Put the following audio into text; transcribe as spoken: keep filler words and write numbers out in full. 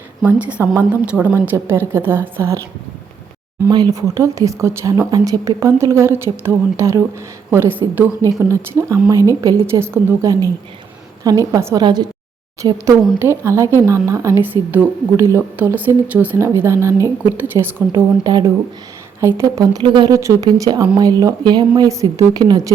మంచి సంబంధం చూడమని చెప్పారు కదా సార్, అమ్మాయిల ఫోటోలు తీసుకొచ్చాను అని చెప్పి పంతులు గారు చెప్తూ ఉంటారు. ఒరే సిద్ధు, నీకు నచ్చిన అమ్మాయిని పెళ్లి చేసుకుందువు కానీ అని బసవరాజు చెప్తూ ఉంటే అలాగే నాన్న అని సిద్ధు గుడిలో తులసిని చూసిన విధానాన్ని గుర్తు చేసుకుంటూ ఉంటాడు. అయితే పంతులు గారు చూపించే అమ్మాయిల్లో ఏ అమ్మాయి సిద్ధుకి నచ్చు.